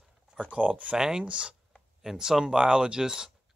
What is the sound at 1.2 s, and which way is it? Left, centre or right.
Speech, right.